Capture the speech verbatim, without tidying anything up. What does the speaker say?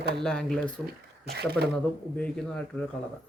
എല്ലാ ആംഗ്ലേഴ്സും ഇഷ്ടപ്പെടുന്നതും ഉപയോഗിക്കുന്നതായിട്ടൊരു കളറാണ്.